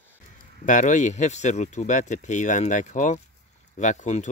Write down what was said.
برای حفظ رطوبت پیوندک ها و کنترل.